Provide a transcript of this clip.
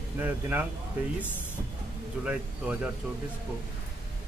दिनांक 23 जुलाई 2024 को।